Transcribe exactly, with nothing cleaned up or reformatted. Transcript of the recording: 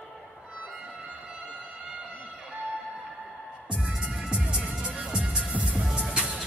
(no speech)